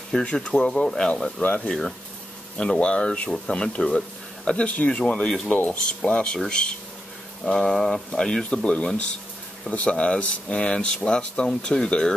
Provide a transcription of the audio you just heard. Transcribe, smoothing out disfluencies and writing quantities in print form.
Here's your 12 volt outlet right here, and the wires will come into it. I just used one of these little splicers. I used the blue ones for the size and spliced on two there.